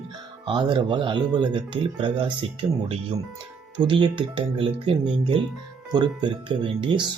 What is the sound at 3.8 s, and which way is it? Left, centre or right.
Speech, right.